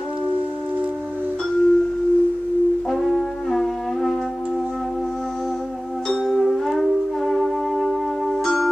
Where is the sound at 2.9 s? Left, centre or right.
Centre.